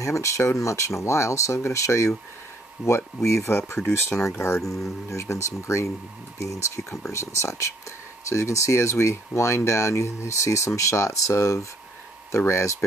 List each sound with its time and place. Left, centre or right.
0.0 s speech: left
3.4 s speech: left
4.6 s speech: centre
4.8 s speech: left